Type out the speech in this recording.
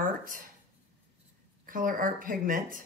ColourArte pigment.